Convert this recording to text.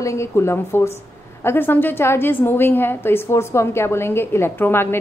बोलेंगे? Coulomb force. अगर समझो चार्जेस मूविंग है तो इस फोर्स को हम क्या बोलेंगे? इलेक्ट्रोमैग्नेटिक।